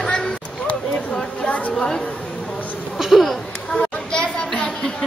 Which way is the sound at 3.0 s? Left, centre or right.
Centre.